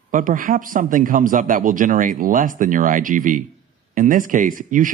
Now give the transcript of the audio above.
But perhaps something comes up that will generate less than your IGV. In this case, you should